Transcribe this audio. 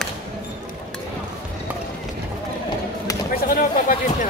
Ay, sa kano, papajuice niya.